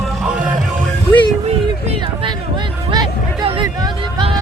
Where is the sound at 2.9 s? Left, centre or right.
Right.